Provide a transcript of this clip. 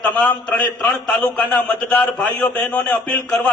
તમામ ત્રણે ત્રણ તાલુકાના મતદાર ભાઈઓ બહેનોને અપીલ કરવા.